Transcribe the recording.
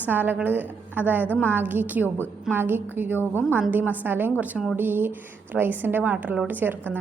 മസാലകൾ, അതായത് മാഗി ക്യൂബും മന്തി മസാലയും കുറച്ചും കൂടി ഈ റൈസിന്റെ വാട്ടറിലോട്ട് ചേർക്കുന്നുണ്ട്.